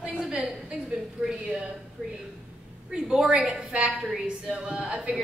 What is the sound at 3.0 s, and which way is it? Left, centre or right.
Speech, centre.